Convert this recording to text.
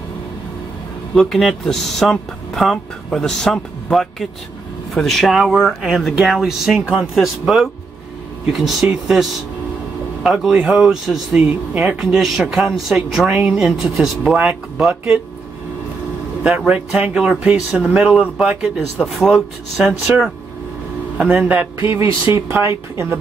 Looking at the sump pump or the sump bucket for the shower and the galley sink on this boat, you can see this ugly hose is the air conditioner condensate drain into this black bucket. That rectangular piece in the middle of the bucket is the float sensor. And then that PVC pipe in the